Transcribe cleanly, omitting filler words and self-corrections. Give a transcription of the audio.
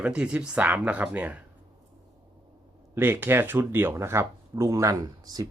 วันที่ 13 นะครับเนี่ย เลขแค่ชุดเดียวนะครับ ลุงนั่น